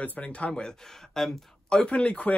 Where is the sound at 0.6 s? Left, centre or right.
Centre.